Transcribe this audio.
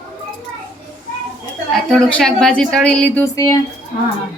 આ થોડુંક શાકભાજી તળી લીધું છે. હા.